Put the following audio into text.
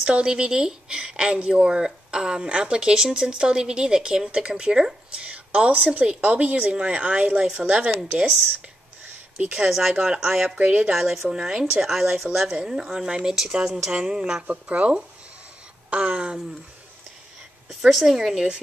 Install DVD and your applications install DVD that came with the computer. I'll be using my iLife 11 disc because I upgraded iLife 09 to iLife 11 on my mid-2010 MacBook Pro. The first thing you're going to do if